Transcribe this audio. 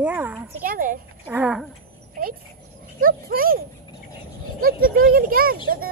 Yeah. Together. Right? Look, playing. Look, they're doing it again. But